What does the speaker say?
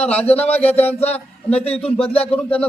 राजीनामा घ्या त्यांचा, नाही तर इथून बदल्या करून त्यांना.